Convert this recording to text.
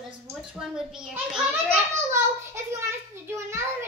Which one would be your favorite? And comment down below if you want us to do another